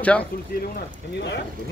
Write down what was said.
Cea? Soluțiile una, că miroase.